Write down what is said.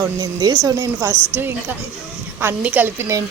ఉండింది. సో నేను ఫస్ట్ ఇంకా అన్నీ కలిపి నేను.